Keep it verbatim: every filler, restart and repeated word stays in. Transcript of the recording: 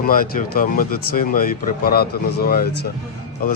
Там медицина і препарати називається. Але